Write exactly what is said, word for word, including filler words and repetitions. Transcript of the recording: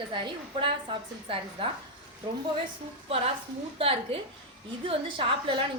Saree Uppada soft silk sarees தான். ரொம்பவே சூப்பராக ஸ்மூத்தாக இருக்குது. இது வந்து ஷாப்லலாம் நீங்கள்.